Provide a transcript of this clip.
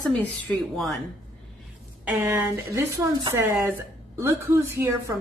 Sesame Street one. And this one says, look who's here from